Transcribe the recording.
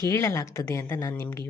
ಕೇಳಲಾಗ್ತದೆ ಅಂತ ನಾನು ನಿಮಗೆ.